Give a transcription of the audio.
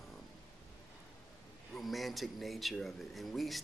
romantic nature of it. And we